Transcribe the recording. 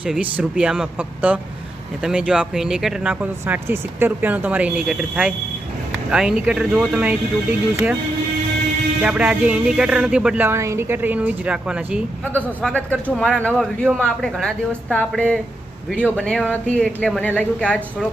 છે 20 રૂપિયામાં ફક્ત. ને તમે જો આખું ઇન્ડિકેટર નાખો તો 60થી 70 રૂપિયાનું તમારે ઇન્ડિકેટર થાય. આ ઇન્ડિકેટર જુઓ તમે, અહીંથી તૂટી ગયું છે. એટલે આપણે આજે ઇન્ડિકેટર નથી બદલાવાના, ઇન્ડિકેટર એનું જ રાખવાના છીએ. દોસ્તો, સ્વાગત કરું છું મારા નવા વિડીયોમાં. આપણે ઘણા દિવસથી આપણે વિડીયો બનાવ્યો નથી, એટલે મને લાગ્યું કે આજ થોડોક